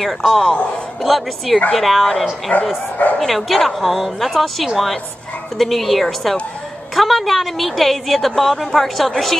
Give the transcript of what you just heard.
Here at all. We'd love to see her get out and just, you know, get a home. That's all she wants for the new year. So come on down and meet Daisy at the Baldwin Park Shelter. She